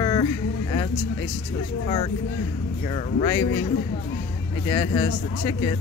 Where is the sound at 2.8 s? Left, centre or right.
Centre.